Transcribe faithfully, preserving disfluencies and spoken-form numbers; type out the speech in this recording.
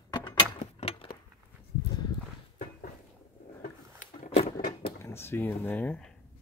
You can see in there.